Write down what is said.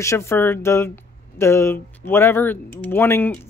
For the whatever, wanting.